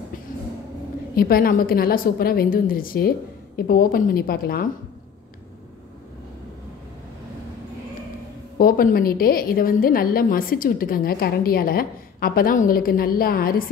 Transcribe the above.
இப்போ நமக்கு நல்லா சூப்பராக வெந்து வந்துருச்சு. இப்போ ஓப்பன் பண்ணி பார்க்கலாம். ஓப்பன் பண்ணிவிட்டு இதை வந்து நல்லா மசிச்சு விட்டுக்கோங்க கரண்டியால். அப்போ தான் உங்களுக்கு நல்லா அரிசி.